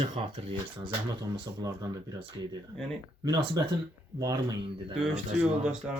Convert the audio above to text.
Xatırlayırsan? Zəhmət olmasa bunlardan da biraz qeyd elə. Yəni münasibətin varmı indi də? Döyüşçü yoldaşlarım.